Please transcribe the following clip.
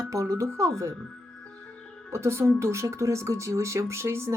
Na polu duchowym. Bo to są dusze, które zgodziły się przyjść z